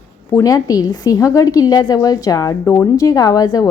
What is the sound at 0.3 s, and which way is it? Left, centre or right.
A woman's voice, centre.